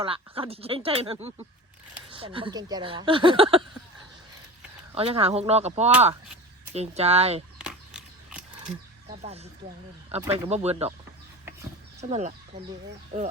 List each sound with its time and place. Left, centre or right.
0.0 s speech: centre
4.9 s speech: centre
7.6 s a sound: centre
9.2 s speech: centre
11.9 s speech: centre